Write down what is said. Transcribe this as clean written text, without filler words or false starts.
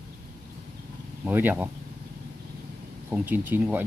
Mới đẹp không? 099 gọi.